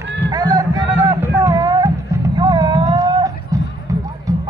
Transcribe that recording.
And let's give it up for your.